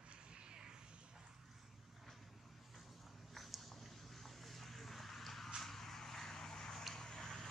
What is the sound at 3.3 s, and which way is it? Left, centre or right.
Vehicle, centre.